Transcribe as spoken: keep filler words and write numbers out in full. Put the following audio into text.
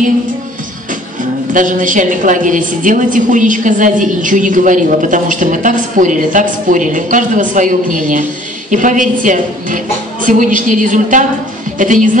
Даже начальник лагеря сидела тихонечко сзади и ничего не говорила, потому что мы так спорили, так спорили, у каждого свое мнение. И поверьте, сегодняшний результат – это не значит,